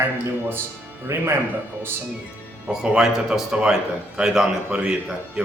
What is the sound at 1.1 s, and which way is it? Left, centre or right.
Speech, right.